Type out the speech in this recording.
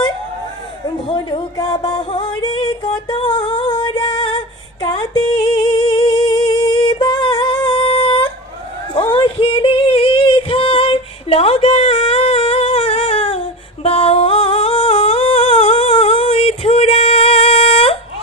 ভলুকা বাঁহৰে কতৰা কাটিবা, অ শিলিখাৰ লগা বা ঐ থোৰা।